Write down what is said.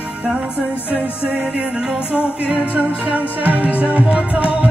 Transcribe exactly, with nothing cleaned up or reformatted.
当碎碎碎念的啰嗦变成想象，你想破头。